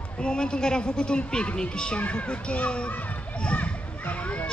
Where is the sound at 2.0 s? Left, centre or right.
Left.